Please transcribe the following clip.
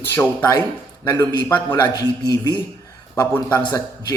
Showtime na lumipat mula GTV papuntang sa